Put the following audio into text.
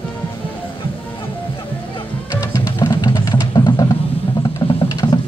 (no speech)